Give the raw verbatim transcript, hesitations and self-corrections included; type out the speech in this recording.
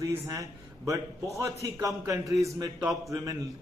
हैं, बट बहुत ही कम कंट्रीज में टॉप वुमेन।